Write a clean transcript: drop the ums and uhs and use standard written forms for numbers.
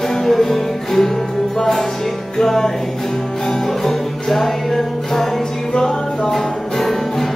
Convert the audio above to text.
เมื่อมีคุณเข้ามาชิดใกล้ ก็อบอุ่นใจดังไฟที่ร้อนตอนเย็น